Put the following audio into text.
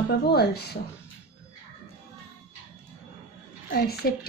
করবো also. Safety.